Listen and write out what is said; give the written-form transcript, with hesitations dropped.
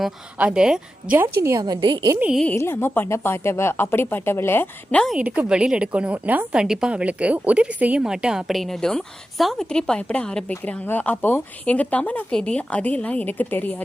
அதை ஜார்ஜினியா வந்து என்னையே இல்லாமல் பண்ண பார்த்தவ, அப்படிப்பட்டவளை நான் இதுக்கு வெளியில் எடுக்கணும், நான் கண்டிப்பாக அவளுக்கு உதவி செய்ய மாட்டேன் அப்படின்னதும் சாவித்திரி பயப்பட ஆரம்பிக்கிறாங்க. அப்போது எங்கள் தமன்னா கேதி அதையெல்லாம் எனக்கு தெரியாது.